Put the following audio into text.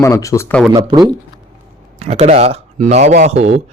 మనం చూస్తూ ఉన్నప్పుడు అక్కడ నోవాహు